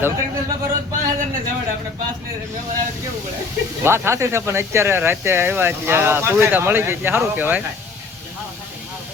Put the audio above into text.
રોજ 5000 ને જવાડ આપણે 5 ને મહેમાન આવે તો કેવું પડે? વાત સાચી છે, પણ અત્યારે રાતે આવ્યા એટલે આ સુવિધા મળી ગઈ એટલે સારું કહેવાય.